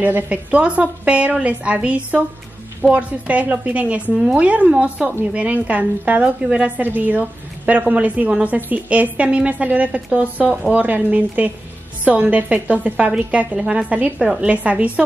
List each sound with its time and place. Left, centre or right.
0.0 s a woman's voice: right
4.1 s speech: centre
4.4 s a woman's voice: centre